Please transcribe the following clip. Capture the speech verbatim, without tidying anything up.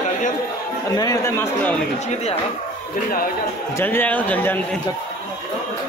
अब मैंने बताया मास्क लगाओ, लेकिन जल जाएगा, जल जाएगा तो जल जाने।